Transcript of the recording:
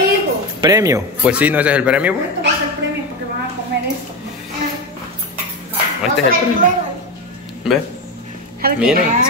Premio. Pues sí, no, ese es el premio, pues. Esto va a ser premio porque van a comer esto. Este es el premio. ¿Ve? Miren.